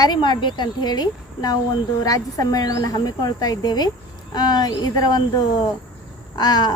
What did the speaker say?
ಜಾರಿ ಮಾಡಬೇಕಂತ ಹೇಳಿ ನಾವು ಒಂದು ರಾಜ್ಯ ಸಮ್ಮೇಳನವನ್ನು ಹಮ್ಮಿಕೊಳ್ತಾ ಇದ್ದೇವೆ. ಇದರ ಒಂದು.